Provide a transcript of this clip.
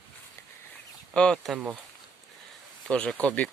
О, там тоже.